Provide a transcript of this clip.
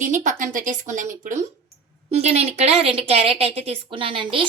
దీన్ని పక్కన పెట్టేసుకుందాం ఇప్పుడు. ఇంకా నేను ఇక్కడ 2 క్యారెట్ అయితే తీసుకున్నానండి.